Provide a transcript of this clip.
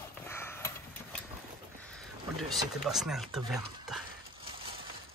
Och du sitter bara snällt och väntar.